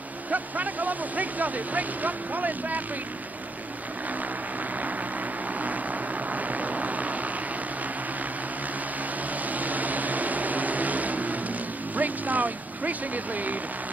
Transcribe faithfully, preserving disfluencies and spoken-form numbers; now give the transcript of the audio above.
Trying to come up with Briggs does it. Briggs got Collins and Beaton. Briggs now increasing his lead.